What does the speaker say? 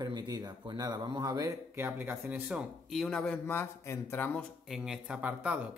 Permitidas. Pues nada, vamos a ver qué aplicaciones son. Y una vez más entramos en este apartado.